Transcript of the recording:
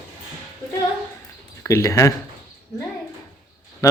कुठं? इकडले हां. नाही.